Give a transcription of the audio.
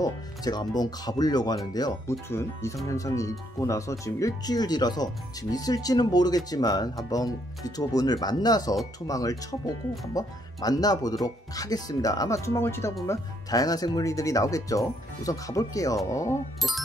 제가 한번 가보려고 하는데요. 무튼 이상현상이 있고 나서 지금 일주일 뒤라서 지금 있을지는 모르겠지만 한번 유튜버분을 만나서 투망을 쳐보고 한번 만나보도록 하겠습니다. 아마 투망을 치다 보면 다양한 생물들이 나오겠죠. 우선 가볼게요.